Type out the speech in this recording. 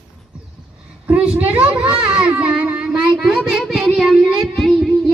कुष्ठरोग हा आजार मायक्रोबॅक्टेरियम लेप्री.